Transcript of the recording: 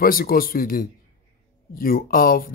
Press equals to again. You have.